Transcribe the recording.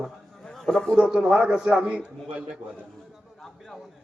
ওটা পুরাতন হয়ে গেছে। আমি।